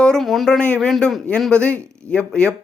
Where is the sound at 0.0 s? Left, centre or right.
Centre.